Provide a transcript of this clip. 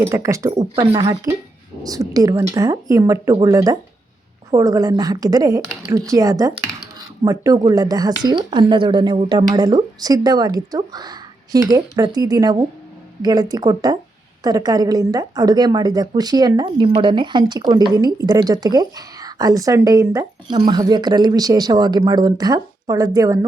ತಕ್ಕಷ್ಟು ಉಪ್ಪನ್ನು ಹಾಕಿ ಸುಟ್ಟಿರುವಂತಹ ಈ ಮಟ್ಟುಗುಳ್ಳದ ಹೋಳುಗಳನ್ನು ಹಾಕಿದರೆ ರುಚಿಯಾದ ಮಟ್ಟುಗುಳ್ಳದ ಹಸಿಯು ಅನ್ನದೊಡನೆ ಊಟ ಮಾಡಲು ಸಿದ್ಧವಾಗಿತ್ತು. ಹೀಗೆ ಪ್ರತಿದಿನವೂ ಗೆಳತಿ ಕೊಟ್ಟ ತರಕಾರಿಗಳಿಂದ ಅಡುಗೆ ಮಾಡಿದ ಖುಷಿಯನ್ನು ನಿಮ್ಮೊಡನೆ ಹಂಚಿಕೊಂಡಿದ್ದೀನಿ. ಇದರ ಜೊತೆಗೆ ಅಲಸಂಡೆಯಿಂದ ನಮ್ಮ ಹವ್ಯಕರಲ್ಲಿ ವಿಶೇಷವಾಗಿ ಮಾಡುವಂತಹ ಪಳದ್ಯವನ್ನು.